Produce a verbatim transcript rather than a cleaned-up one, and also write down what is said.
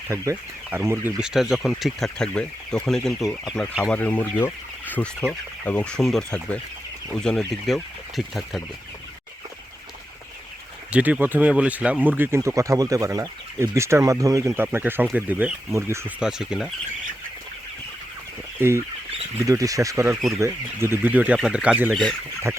থাকবে। আর মুরগির বিষটা যখন ঠিকঠাক থাকবে, তখনই কিন্তু আপনার খামারের মুরগিও সুস্থ এবং সুন্দর থাকবে, ওজনের দিক দিয়েও ঠিকঠাক থাকবে। যেটি প্রথমে বলেছিলাম, মুরগি কিন্তু কথা বলতে পারে না, এই বিষটার মাধ্যমে কিন্তু আপনাকে সংকেত দিবে মুরগি সুস্থ আছে কিনা। এই ভিডিওটি শেষ করার পূর্বে যদি ভিডিওটি আপনাদের কাজে লেগে থাকে।